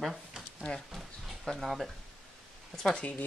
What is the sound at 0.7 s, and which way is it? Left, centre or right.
Speech, centre.